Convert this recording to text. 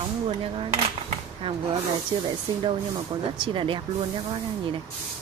Bóng luôn nha các bác nhá. Hàng vừa về chưa vệ sinh đâu nhưng mà có rất chi là đẹp luôn nha các bác nhá, nhìn này.